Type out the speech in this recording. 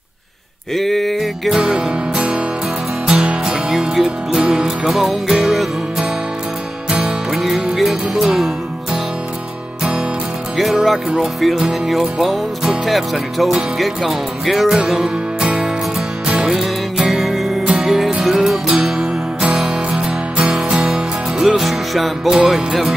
Hey, get rhythm. When you get the blues, come on, get rhythm. When you get the blues, get a rock and roll feeling in your bones, put taps on your toes and get gone, get rhythm. When you get the blues. A little shoeshine boy never